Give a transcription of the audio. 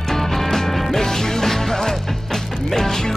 Make you cry, make you.